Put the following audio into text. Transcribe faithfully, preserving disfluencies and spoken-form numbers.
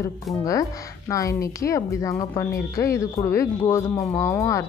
இருக்குங்க. நான் இன்றைக்கி அப்படி தாங்க பண்ணியிருக்கேன். இது கூடவே கோதுமை மாவும் அரைச்சி.